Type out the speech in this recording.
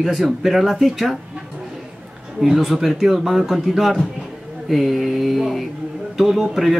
Pero a la fecha, y los operativos van a continuar, todo previo.